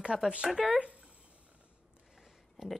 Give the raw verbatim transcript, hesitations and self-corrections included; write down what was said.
Cup of sugar and a